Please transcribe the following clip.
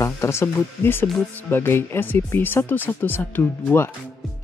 Orang tersebut disebut sebagai SCP-1112.